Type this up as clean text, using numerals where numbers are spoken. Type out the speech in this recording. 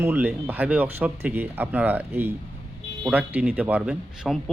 মূল্যে ভাই ভাই ওয়ার্কশপ থেকে আপনারা এই প্রোডাক্টটি নিতে পারবেন। সম্পূর্ণ।